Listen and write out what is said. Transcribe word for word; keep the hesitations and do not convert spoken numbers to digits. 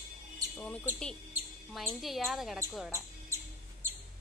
റൂമിക്കുട്ടി mind ചെയ്യാതെ കിടക്കും അവിടെ.